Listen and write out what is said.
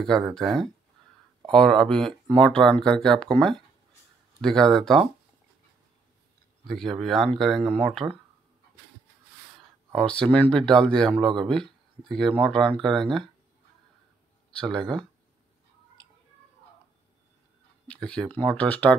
दिखा देते हैं। और अभी मोटर ऑन करके आपको मैं दिखा देता हूँ। देखिए अभी ऑन करेंगे मोटर और सीमेंट भी डाल दिए हम लोग अभी। देखिए मोटर ऑन करेंगे, चलेगा। देखिए मोटर स्टार्ट।